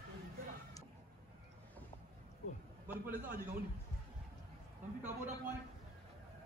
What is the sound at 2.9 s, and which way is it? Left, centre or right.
Speech, centre.